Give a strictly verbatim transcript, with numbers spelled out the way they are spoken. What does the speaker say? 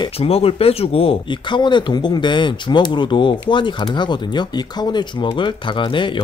주먹을 빼주고 이 카혼에 동봉된 주먹으로도 호환이 가능하거든요. 이 카혼의 주먹을 닭 안에.